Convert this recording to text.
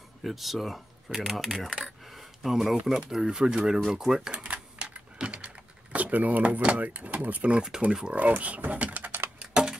It's friggin' hot in here. Now I'm going to open up the refrigerator real quick. It's been on overnight. Well, it's been on for 24 hours.